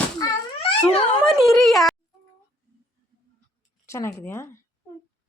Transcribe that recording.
ಸುಮ್ಮನಿರಿಯ. ಚೆನ್ನಾಗಿದೆಯಾ?